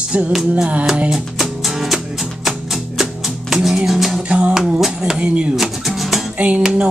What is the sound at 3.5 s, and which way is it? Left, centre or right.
Music, centre.